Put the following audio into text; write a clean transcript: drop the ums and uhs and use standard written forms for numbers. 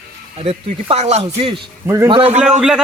আরে তুই কি পাগলা হছিস? মুই কিন্তু ওগুলা।